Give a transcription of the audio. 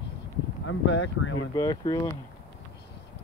I'm back reeling. You're back reeling?